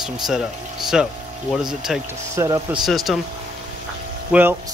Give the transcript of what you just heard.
Set up. So, what does it take to set up a system? Well,